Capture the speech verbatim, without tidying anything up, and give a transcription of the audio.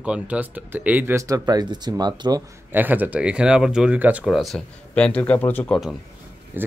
Contrast. তো এই ড্রেসটার প্রাইস দিচ্ছি মাত্র এক হাজার টাকা। এখানে আবার জরির কাজ করা আছে, প্যান্টের কাপড় হচ্ছে কটন। এই যে।